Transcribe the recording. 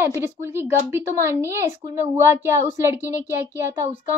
फिर स्कूल की गप भी तो मारनी है, स्कूल में हुआ क्या, उस लड़की ने क्या किया था, उसका।